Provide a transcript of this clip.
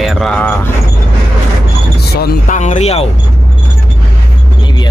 Daerah Sontang Riau. Ini.